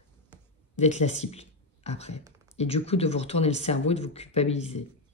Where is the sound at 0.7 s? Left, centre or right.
Centre.